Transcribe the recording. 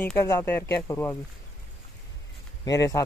निकल जाता है यार, क्या करूँ अभी। मेरे साथ।